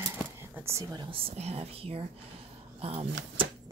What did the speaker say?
Let's see what else I have here.